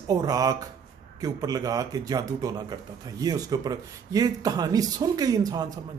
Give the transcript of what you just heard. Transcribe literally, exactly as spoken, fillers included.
और राख के ऊपर लगा के जादू टोना करता था। ये उसके ऊपर ये कहानी सुन के ही इंसान समझ।